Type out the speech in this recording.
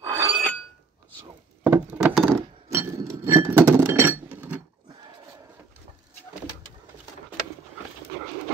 So.